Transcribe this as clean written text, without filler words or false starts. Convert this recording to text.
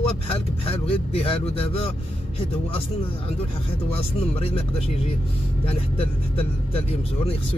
هو بحالك بحال غير ديها له دابا، حيت هو أصلا عنده الحق، حيت هو أصلا مريض ما يقدرش يجي يعني حتى الامزورن خصو.